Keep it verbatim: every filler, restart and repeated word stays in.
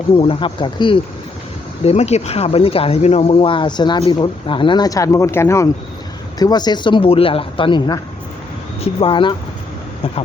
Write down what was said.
หูนะครับก็คือ เดี๋ยวมาเก็บภาพบรรยากาศให้พี่น้องเบิ่งว่าสนามบินอ่านานาชาติเมืองขอนแก่นเฮา ถือว่าเสร็จสมบูรณ์แล้วล่ะตอนนี้นะ คิดว่านะ นะครับ